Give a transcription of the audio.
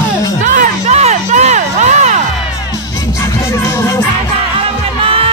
3, 3, 3, 4.